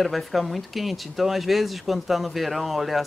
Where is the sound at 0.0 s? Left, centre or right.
Centre.